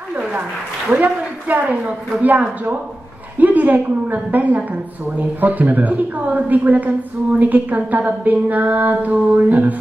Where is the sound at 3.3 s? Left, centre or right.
Right.